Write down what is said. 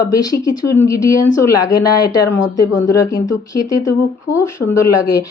বেশি কিছু ইনগ্রিডিয়েন্টসও লাগে না এটার মধ্যে বন্ধুরা, কিন্তু খেতে তবু খুব সুন্দর লাগে।